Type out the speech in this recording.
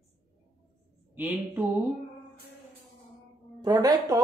into product.